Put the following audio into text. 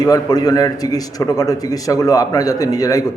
পরিবার পরিজনের ছোটোখাটো চিকিৎসাগুলো আপনারা যাতে নিজেরাই করতে।